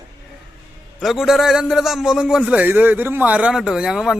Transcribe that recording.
Hello കൂട്ടുകാരെ, ഇതെന്തൊരു സംഭവം നിങ്ങൾക്ക് മനസ്സിലായി? ഇതൊരു മരമാണ് കേട്ടോ. ഞങ്ങൾ.